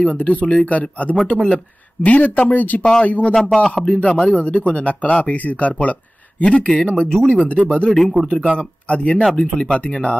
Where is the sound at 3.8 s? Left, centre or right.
Left.